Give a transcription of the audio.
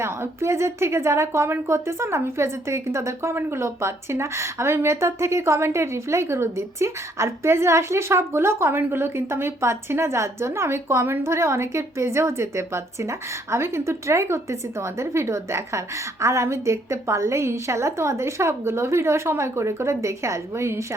পেজের থেকে যারা কমেন্ট করতেছেন, আমি পেজের থেকে কিন্তু তাদের কমেন্টগুলো পাচ্ছি না। আমি মেতার থেকে কমেন্টের রিপ্লাইগুলো দিচ্ছি, আর পেজে আসলে সবগুলো কমেন্টগুলো কিন্তু আমি পাচ্ছি না, যার জন্য আমি কমেন্ট ধরে অনেকের পেজেও যেতে পারছি না। আমি কিন্তু ট্রাই করতেছি তোমাদের ভিডিও দেখার, আর আমি দেখতে পারলে ইনশাল্লাহ তোমাদের সবগুলো ভিডিও সময় করে করে দেখে আসবো ইনশাল্লাহ।